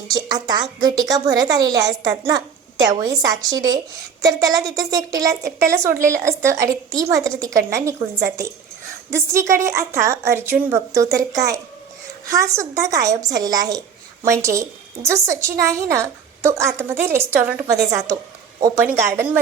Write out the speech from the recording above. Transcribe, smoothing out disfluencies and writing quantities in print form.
जे आता घटिका भरत आलेल्या असतात ना, त्यामुळे साक्षीने तर त्याला तिथेच एकट्याला एकट्याला सोडलेलं असतं आणि ती मात्र तिकडनं निघून जाते. दुसरीकडे आता अर्जुन बघतो तर काय, हा सुद्धा गायब झालेला आहे. म्हणजे जो सचिन आहे ना, तो आतमध्ये रेस्टॉरंटमध्ये जातो, ओपन गार्डनमध्ये.